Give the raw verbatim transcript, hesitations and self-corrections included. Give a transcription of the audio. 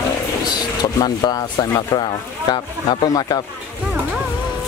ทอดมันปลาใส่มะพร้าวครับขอบคุณมากครับ.